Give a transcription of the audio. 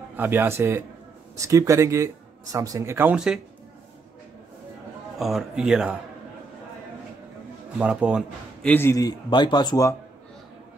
अब यहाँ से स्किप करेंगे सैमसंग अकाउंट से और ये रहा हमारा phone easily bypass हुआ।